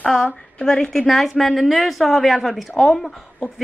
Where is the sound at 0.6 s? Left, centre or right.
Centre.